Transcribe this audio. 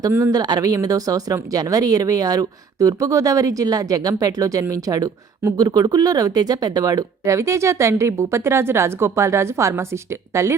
1968వ సంవత్సరం జనవరి 26 తూర్పుగోదావరి జిల్లా జగ్గంపేటలో జన్మించాడు. ముగ్గురు కొడుకుల్లో రవితేజ పెద్దవాడు. రవితేజ తండ్రి భూపతిరాజు రాజగోపాలరాజు ఫార్మాసిస్ట్, తల్లి